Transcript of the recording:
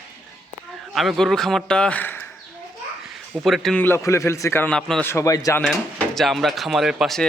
আমি গরুর খামারটা উপরের টিনগুলো খুলে ফেলছি, কারণ আপনারা সবাই জানেন যে আমরা খামারের পাশে।